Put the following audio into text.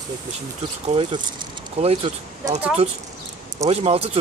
Bekle şimdi tut. Kolayı tut. Kolayı tut. Altı tut. Babacım altı tut.